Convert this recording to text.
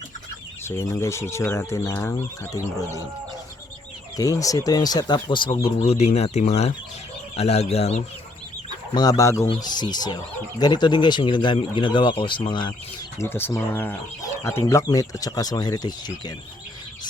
So yan yung guys, yung itsura natin ng ating brooding. Okay, so ito yung setup ko sa pag-brooding na ating mga alagang mga bagong sisiw. Ganito din guys yung ginagawa ko sa mga dito sa mga ating black meat at saka sa mga heritage chicken.